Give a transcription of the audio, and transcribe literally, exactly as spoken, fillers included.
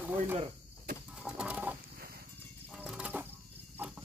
Boiler.